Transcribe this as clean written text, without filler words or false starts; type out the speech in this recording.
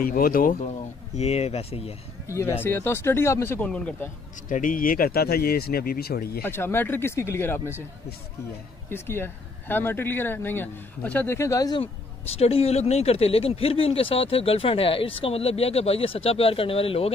वो दो, ये वैसे ही है। ये वैसे ही है। तो स्टडी आप में से कौन कौन करता है? स्टडी ये करता था, ये इसने अभी भी छोड़ी है। अच्छा, मैट्रिक किसकी क्लियर है आप में से? इसकी है। इसकी है मैट्रिक क्लियर है? नहीं है। अच्छा देखें गाइस, स्टडी ये लोग नहीं करते लेकिन फिर भी इनके साथ गर्लफ्रेंड है। इसका मतलब यह है कि भाई ये सच्चा प्यार करने वाले लोग।